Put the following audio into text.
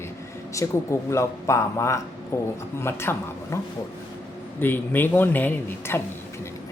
၈ခု9ခုလောက်ပါမှဟိုမထပ်မှာပေါ့နော်ဟိုဒီမေးခွန်းနဲနေနေထပ်နေဖြစ်နေ။